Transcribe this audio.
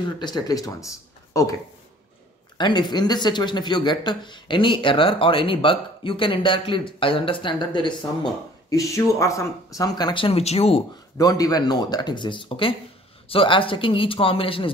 You should test at least once. Okay. And if in this situation, if you get any error or any bug, you can indirectly understand that there is some issue or some connection which you don't even know that exists. Okay. So as checking each combination is